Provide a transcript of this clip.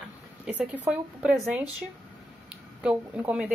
Esse aqui foi o presente que eu encomendei.